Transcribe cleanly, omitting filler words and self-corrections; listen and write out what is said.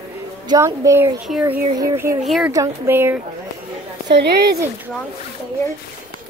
Drunk bear, here, here, here, here, here, drunk bear. So there is a drunk bear.